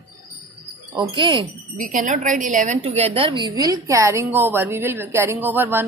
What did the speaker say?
Okay, we cannot write 11 together. We will carrying over. We will carrying over 1.